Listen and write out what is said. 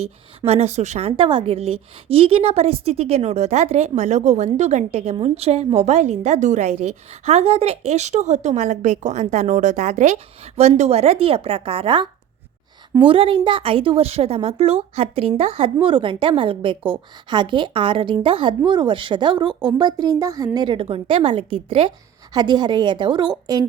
ಮನಸ್ಸು ಶಾಂತವಾಗಿರಲಿ. ಈಗಿನ ಪರಿಸ್ಥಿತಿಗೆ ನೋಡೋದಾದರೆ ಮಲಗೋ 1 ಗಂಟೆಗೆ ಮುಂಚೆ ಮೊಬೈಲಿಂದ ದೂರ ಇರಿ. ಹಾಗಾದರೆ ಎಷ್ಟು ಹೊತ್ತು ಮಲಗಬೇಕು ಅಂತ ನೋಡೋದಾದರೆ, ಒಂದು ವರದಿಯ ಪ್ರಕಾರ 3ರಿಂದ 5 ವರ್ಷದ ಮಕ್ಕಳು 10ರಿಂದ 13 ಗಂಟೆ ಮಲಗಬೇಕು. ಹಾಗೆ 6ರಿಂದ 13 ವರ್ಷದವರು 9ರಿಂದ 12 ಗಂಟೆ ಮಲಗಿದ್ರೆ, ಹದಿಹರೆಯದವರು 8.